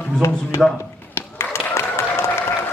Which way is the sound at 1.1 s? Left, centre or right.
Left.